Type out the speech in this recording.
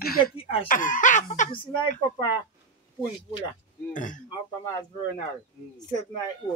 You get the ashes. It's like up a spoonful. Up a Mass Vernal. 7 night.